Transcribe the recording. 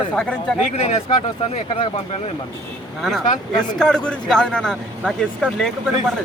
సహకరించాక నీకు నేను ఎస్కార్ట్ వస్తాను, ఎక్కడ దాకా పంపాను నేను పంపిస్తాను. నాన్న, ఎస్కార్ట్ గురించి కాదు నాన్న, నాకు ఎస్కార్ట్ లేకపోయినా పర్లేదు.